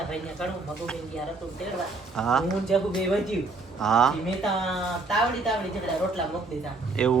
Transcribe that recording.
ભાઈને ઘણું મગુબેન ગયા રતુન તેડવા. હા. હું જગુ બે વધ્યું. હા. મેં તો તાવડી તાવડી ઝઘડા રોટલા મૂકી દીધા. એવું.